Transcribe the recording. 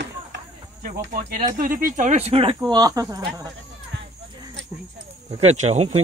Koj tseem hoob pheej.